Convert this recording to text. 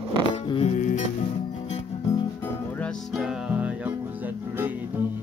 Omurasta yakuza dread.